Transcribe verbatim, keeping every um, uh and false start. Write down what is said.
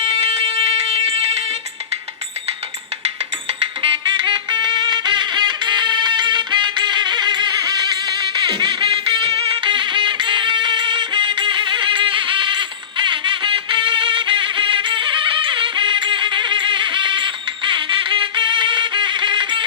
(no speech)